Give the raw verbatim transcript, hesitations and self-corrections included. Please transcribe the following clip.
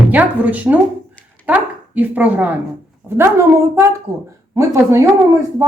Як вручну, так і в програмі. В даному випадку ми познайомимось з вами.